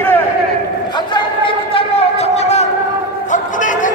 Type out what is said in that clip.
가장 깨끗하고 청렴한 박근혜.